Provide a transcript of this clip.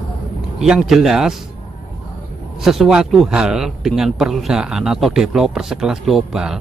Yang jelas, sesuatu hal dengan perusahaan atau developer sekelas global.